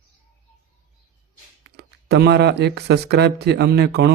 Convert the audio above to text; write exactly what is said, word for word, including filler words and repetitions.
તમારા એક સબસ્ક્રાઈબથી અમને ઘણું.